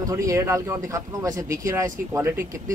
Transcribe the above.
थोड़ी एयर डाल के और दिखाता हूँ, वैसे दिख ही रहा है इसकी क्वालिटी कितनी।